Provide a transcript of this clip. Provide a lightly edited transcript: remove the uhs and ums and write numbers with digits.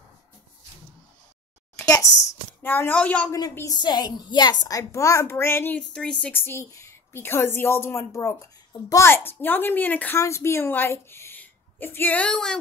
Yes. Now I know y'all gonna be saying, yes, I bought a brand new 360 because the old one broke. But y'all gonna be in the comments being like, if you